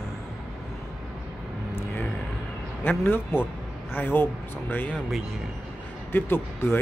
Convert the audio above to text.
Ngắt nước 1-2 hôm, xong đấy mình tiếp tục tưới.